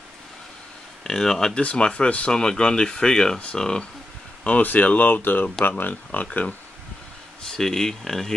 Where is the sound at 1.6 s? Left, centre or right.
Left.